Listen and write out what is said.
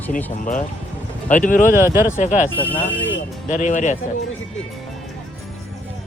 100. हय, तुम्ही रोज दर सकाळ असतात ना? दर रविवारी असतात.